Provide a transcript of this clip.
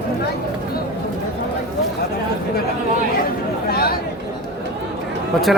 হচ্ছে।